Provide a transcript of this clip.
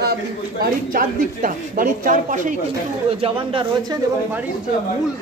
বাড়ির চারদিকটা, বাড়ির চারপাশেই কিন্তু জওয়ানরা রয়েছেন এবং বাড়ির যে মূল